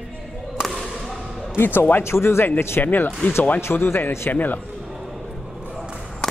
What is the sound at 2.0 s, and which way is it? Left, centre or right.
Speech, left.